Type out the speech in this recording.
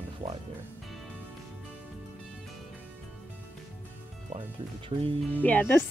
Fly here. Flying through the trees. Yeah, this